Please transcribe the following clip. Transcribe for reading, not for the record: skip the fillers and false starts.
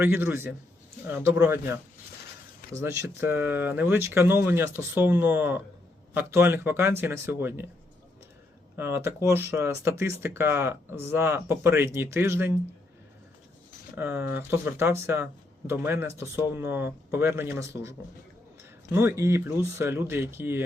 Дорогі друзі, доброго дня. Значить, невеличке оновлення стосовно актуальних вакансій на сьогодні. Також статистика за попередній тиждень. Хто звертався до мене стосовно повернення на службу. Ну і плюс люди, які